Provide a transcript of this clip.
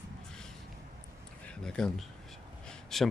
And I can.